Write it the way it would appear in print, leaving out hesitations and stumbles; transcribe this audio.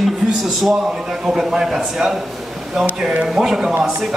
Vu ce soir en étant complètement impartial. Donc, moi, je vais commencer.